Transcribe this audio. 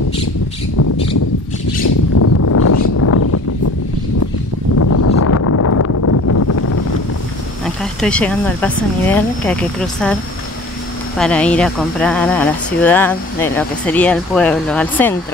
Acá estoy llegando al paso nivel que hay que cruzar para ir a comprar a la ciudad de lo que sería el pueblo, al centro.